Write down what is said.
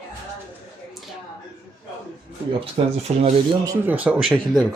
Bu yaptıklarınızı fırına veriyor musunuz yoksa o şekilde mi?